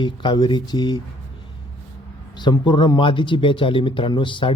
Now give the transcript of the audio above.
कावेरीची संपूर्ण मादीची बॅच आली मित्रांनो.